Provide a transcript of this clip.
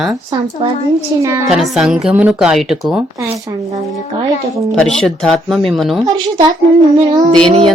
సంపాదించిన తన సంఘమును కాయుటకు తన సంఘమును కాయుటకు పరిశుద్ధాత్మ మిమ్మును పరిశుద్ధాత్మ మిమ్మును దేని?